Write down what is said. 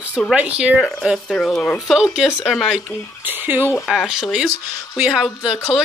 So right here, if they're a little focus, are my two Ashleys. We have the color.